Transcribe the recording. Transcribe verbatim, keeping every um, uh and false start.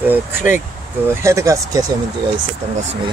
그 crack, 그 head gasket에 문제가 있었던 것 같습니다.